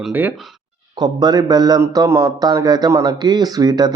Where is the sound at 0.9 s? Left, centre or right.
Right.